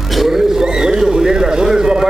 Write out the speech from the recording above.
Wonoiswa kudenga, zvonoiswa.